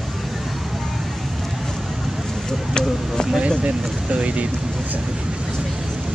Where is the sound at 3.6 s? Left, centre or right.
Right.